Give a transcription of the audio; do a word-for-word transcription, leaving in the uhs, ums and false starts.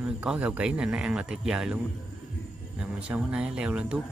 Có rau kỹ này nó ăn là tuyệt vời luôn. Nè mà sao hôm nay leo lên tuốt.